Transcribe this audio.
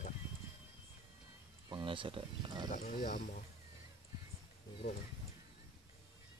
Penges ada. Iya mau. Urung.